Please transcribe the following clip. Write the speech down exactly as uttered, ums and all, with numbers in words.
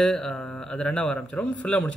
அது ரன் ஆக ஆரம்பிச்சிடும். ஃபுல்லாக முடிச்சு.